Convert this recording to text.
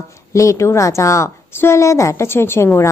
လေတိုးတာကြောင့်ဆွဲလဲတန်တချွင်ချွင်ကို